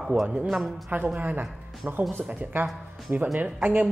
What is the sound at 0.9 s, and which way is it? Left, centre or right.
Speech, right.